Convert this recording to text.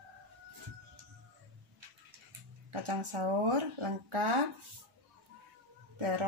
Kacang sahur lengkap, terong.